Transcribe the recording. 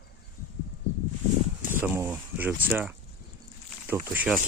Самого живця. Тобто зараз.